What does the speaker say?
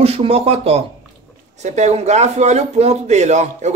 Bucho mocotó. Você pega um garfo e olha o ponto dele, ó. Eu